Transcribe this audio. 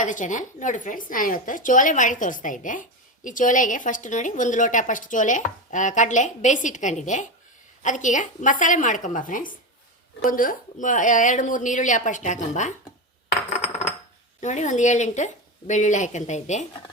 ಅದು ಚಾನಲ್ ನೋಡಿ ಫ್ರೆಂಡ್ಸ್, ನಾನಿವತ್ತು ಚೋಲೆ ಮಾಡಿ ತೋರಿಸ್ತಾ ಇದ್ದೆ. ಈ ಚೋಲೆಗೆ ಫಸ್ಟ್ ನೋಡಿ, ಒಂದು ಲೋಟ ಫಸ್ಟ್ ಚೋಲೆ ಕಡಲೆ ಬೇಯಿಸಿಟ್ಕೊಂಡಿದ್ದೆ. ಅದಕ್ಕೀಗ ಮಸಾಲೆ ಮಾಡ್ಕೊಂಬ ಫ್ರೆಂಡ್ಸ್. ಒಂದು 2-3 ನೀರುಳ್ಳಿ ಫಸ್ಟ್ ಹಾಕೊಂಬ. ನೋಡಿ, ಒಂದು 7-8 ಬೆಳ್ಳುಳ್ಳಿ ಹಾಕ್ಯಂತ ಇದ್ದೆ.